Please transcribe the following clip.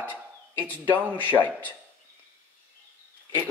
It's dome shaped. It